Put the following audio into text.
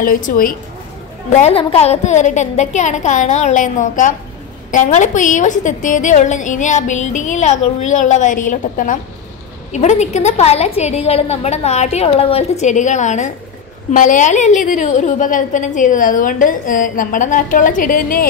ആലോചിച്ചു പോയി. എന്തായാലും നമുക്ക് അകത്ത് കയറിയിട്ട് എന്തൊക്കെയാണ് കാണാനുള്ളതെന്ന് നോക്കാം. ഞങ്ങളിപ്പോൾ ഈ വശത്തെത്തിയതേ ഉള്ളൂ. ഇനി ആ ബിൽഡിങ്ങിൽ ഉള്ളിലുള്ള വരിയിലോട്ടെത്തണം. ഇവിടെ നിൽക്കുന്ന പല ചെടികളും നമ്മുടെ നാട്ടിലുള്ള പോലത്തെ ചെടികളാണ്. മലയാളിയല്ലേ ഇത് രൂപകൽപ്പന ചെയ്തത്, അതുകൊണ്ട് നമ്മുടെ നാട്ടിലുള്ള ചെടി തന്നെ.